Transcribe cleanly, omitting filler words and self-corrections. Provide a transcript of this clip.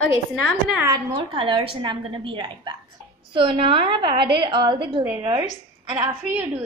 Okay, so now I'm gonna add more colors and I'm gonna be right back. So now I have added all the glitters, and after you do